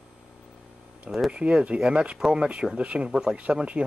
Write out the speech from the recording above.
There she is, the MxPro mixer. This thing's worth like